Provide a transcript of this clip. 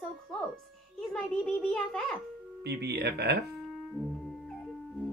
So close. He's my BBBFF. BBFF?